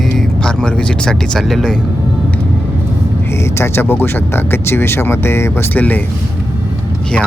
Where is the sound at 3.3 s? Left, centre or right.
Left.